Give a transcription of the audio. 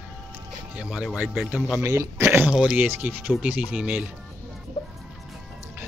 ये हमारे white bantam का मेल और ये इसकी छोटी सी फीमेल।